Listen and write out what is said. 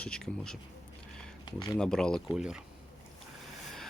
Трошечки може. Вже набрали колір.